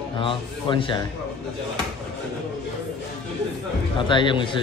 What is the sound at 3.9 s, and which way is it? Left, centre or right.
Speech, centre.